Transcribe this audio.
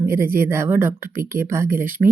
രചയിതാവ് doctor PK Bhagyalakshmi.